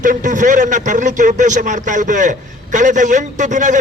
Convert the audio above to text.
24 ಅನ್ನ ತರಲಿಕ್ಕೆ ಉದ್ದೇಶ ಮಾಡ್ತಾ ಇದೆ. ಕಳೆದ 8 ದಿನಗಳ.